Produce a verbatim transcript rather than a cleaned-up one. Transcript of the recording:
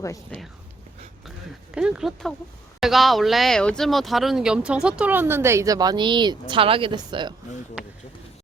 있어요. 그냥 그렇다고. 제가 원래 오즈모 다루는 게 엄청 서툴었는데 이제 많이 잘하게 됐어요. 많이 좋아졌죠?